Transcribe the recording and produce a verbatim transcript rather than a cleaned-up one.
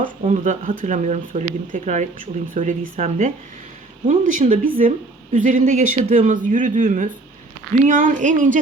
Onu da hatırlamıyorum söylediğimi, tekrar etmiş olayım söylediysem de. Bunun dışında bizim üzerinde yaşadığımız, yürüdüğümüz dünyanın en ince